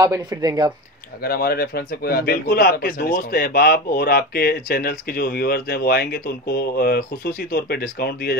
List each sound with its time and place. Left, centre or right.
0.0 s speech: centre
1.2 s speech: left